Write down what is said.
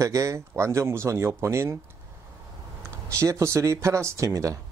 팩의 완전 무선 이어폰인 CF3 페라스트입니다.